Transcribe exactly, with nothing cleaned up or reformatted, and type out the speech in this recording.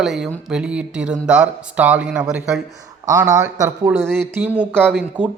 வெளியிட்டிருந்தார் ஸ்டாலின் அவர்கள். ஆனால் தற்பொழுது திமுகவின் கூட்டணி.